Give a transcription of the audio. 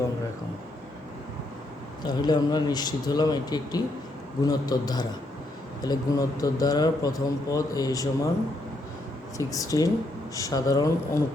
আমরা এখন তাহলে আমরা নিশ্চিত হলাম এটি একটি গুণোত্তর ধারা। তাহলে গুণোত্তর ধারার প্রথম পদ এ সমান 16, সাধারণ।